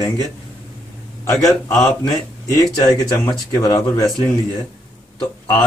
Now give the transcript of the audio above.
लेंगे। अगर आपने एक चाय के चम्मच के बराबर वैसलीन ली है तो।